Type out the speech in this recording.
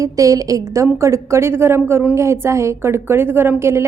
तेल एकदम कडकडीत गरम करून घ्यायचं आहे. कडकडीत गरम केलेल्या.